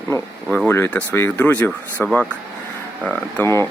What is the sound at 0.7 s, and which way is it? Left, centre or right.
Speech, left.